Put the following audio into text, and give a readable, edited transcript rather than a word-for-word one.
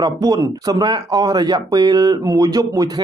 9 សម្រាកអស់រយៈពេលមួយយប់មួយថ្ងៃ។